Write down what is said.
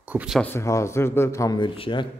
Kupçası hazırdır, tam mülkiyyətdir.